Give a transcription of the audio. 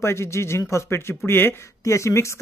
रुपयाची जी झिंक फॉस्फेटची पुडी आहे ती अशी मिक्स.